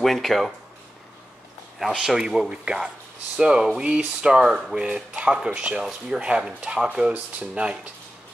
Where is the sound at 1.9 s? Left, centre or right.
Centre.